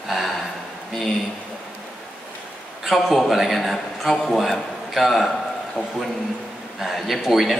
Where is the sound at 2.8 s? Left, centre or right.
Centre.